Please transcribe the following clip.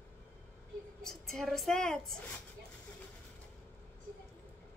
تهرسات.